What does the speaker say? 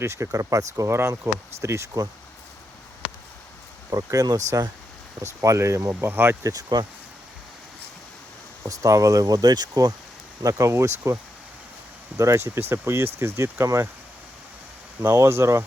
Трішки карпатського ранку, стрічку. Прокинувся, розпалюємо багаттячко, поставили водичку на кавуську. До речі, після поїздки з дітками на озеро.